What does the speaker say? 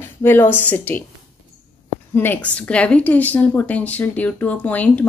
velocity. Next, gravitational potential due to a point.